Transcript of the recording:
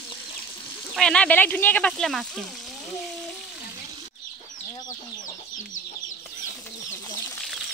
অ, এনাই বেলেগ ধুনীয়াকৈ বাচিলে মাছখিনি।